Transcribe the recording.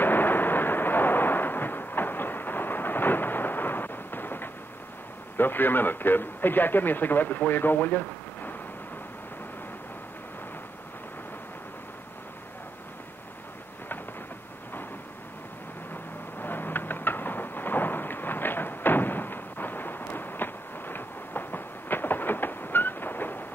Just be a minute, kid. Hey, Jack, give me a cigarette before you go, will you?